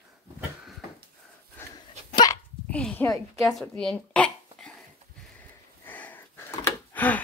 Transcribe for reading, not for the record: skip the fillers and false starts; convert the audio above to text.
He like gasps at the end.